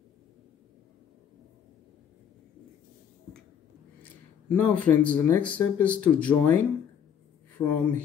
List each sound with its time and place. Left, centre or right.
4.5 s speech: centre